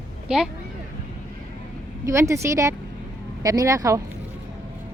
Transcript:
Yeah, you want to see that? แบบนี้แหละเขา